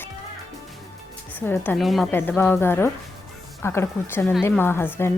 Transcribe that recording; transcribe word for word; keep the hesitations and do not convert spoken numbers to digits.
So తను మా పెద్ద బావ గారు, అక్కడ కూర్చొని ఉంది మా హస్బెండ్.